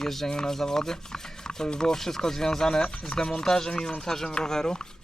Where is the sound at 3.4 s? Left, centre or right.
Centre.